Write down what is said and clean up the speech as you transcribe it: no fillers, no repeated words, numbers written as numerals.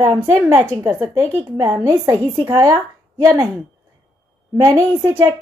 आराम से मैचिंग कर सकते हैं कि मैम ने सही सिखाया या नहीं। मैंने इसे चेक।